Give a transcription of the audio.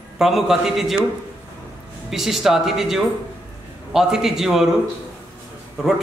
प्रमुख अतिथिज्यू, विशिष्ट अतिथिज्यू, अतिथिज्यूहरू।